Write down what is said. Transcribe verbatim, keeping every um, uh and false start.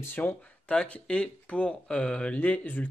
Tac, et pour euh, les ultras.